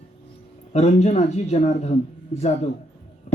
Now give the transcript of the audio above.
Ranjanaji Janardan Jadhav.